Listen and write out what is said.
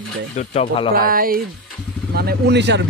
দেয়, দুধটাও ভালো হয়। প্রায় মানে 19 আর।